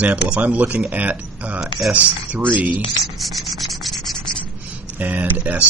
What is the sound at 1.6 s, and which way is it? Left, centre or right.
Speech, centre.